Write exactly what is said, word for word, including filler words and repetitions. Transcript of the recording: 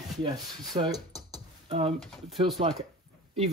Yes, so um, it feels like either.